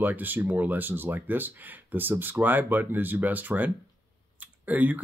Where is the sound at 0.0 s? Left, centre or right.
Right.